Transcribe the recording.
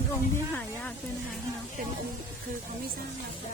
องค์ที่หายากด้วยนะคะเนาะ เป็นองค์คือเขาไม่สร้างแล้ว